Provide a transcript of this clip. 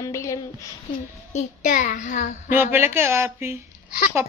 Mbili nitoa. Niwapeleke wapi? Kwa.